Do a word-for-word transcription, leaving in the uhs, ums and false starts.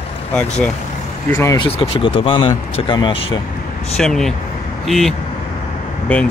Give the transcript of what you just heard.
Także już mamy wszystko przygotowane, czekamy, aż się ściemni i będzie.